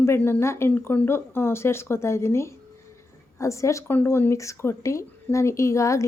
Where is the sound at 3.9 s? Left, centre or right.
Left.